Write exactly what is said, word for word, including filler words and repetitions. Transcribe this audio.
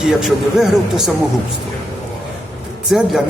Якщо не виграв, то самогубство. Це для